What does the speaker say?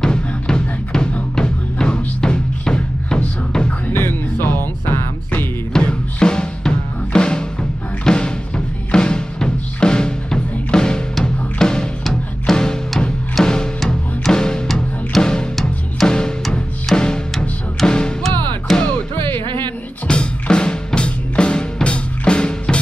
Like no one knows, think you're so 1 2 3 4 1 One, two, three, hi hat.